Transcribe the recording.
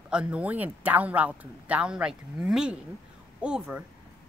Annoying and downright mean over.